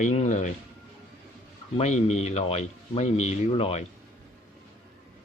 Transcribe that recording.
ปิ๊งเลย ไม่มีรอย ไม่มีริ้วรอย